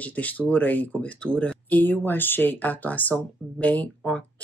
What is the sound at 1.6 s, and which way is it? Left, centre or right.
Speech, left.